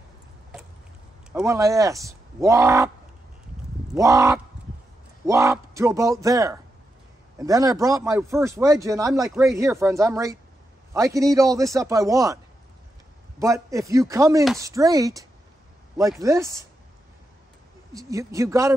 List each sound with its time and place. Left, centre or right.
1.3 s a man's voice: centre
3.9 s a man's voice: centre
4.6 s a sound: centre
5.2 s a man's voice: centre
13.4 s a man's voice: centre
17.9 s a man's voice: centre